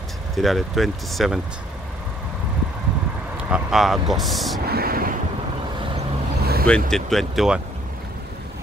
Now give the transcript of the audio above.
Today the 27th of August 2021.